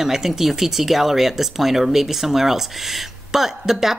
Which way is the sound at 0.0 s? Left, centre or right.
Centre.